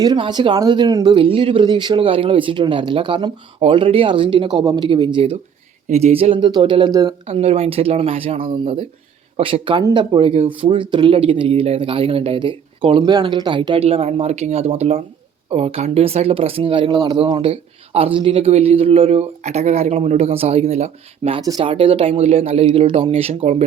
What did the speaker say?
ഈ ഒരു മാച്ച് കാണുന്നതിന് മുൻപ് വലിയൊരു പ്രതീക്ഷകളോ കാര്യങ്ങളോ വെച്ചിട്ടുണ്ടായിരുന്നില്ല. കാരണം already Argentina Copa America win ചെയ്തു. ഇനി ജയിച്ചാൽ എന്ത് തോറ്റാൽ എന്ത് എന്നൊരു മൈൻഡ് സെറ്റിലാണ് മാച്ച് കാണാൻ നിന്നത്. പക്ഷേ കണ്ടപ്പോഴേക്ക് ഫുൾ ത്രില്ലടിക്കുന്ന രീതിയിലായിരുന്നു കാര്യങ്ങളുണ്ടായത്. കൊളംബിയ ആണെങ്കിൽ ടൈറ്റായിട്ടുള്ള മാൻ മാർക്കിങ്, അതുമാത്രമല്ല കണ്ടിന്യൂസ് ആയിട്ടുള്ള പ്രസ്സിങ് കാര്യങ്ങൾ നടത്തുന്നതുകൊണ്ട് അർജൻറ്റീനയ്ക്ക് വലിയ രീതിയിലുള്ളൊരു അറ്റാക്ക് കാര്യങ്ങൾ മുന്നോട്ട് വെക്കാൻ സാധിക്കുന്നില്ല. മാച്ച് സ്റ്റാർട്ട് ചെയ്ത ടൈം മുതൽ നല്ല രീതിയിലുള്ള ഡോമിനേഷൻ കൊളംബിയ.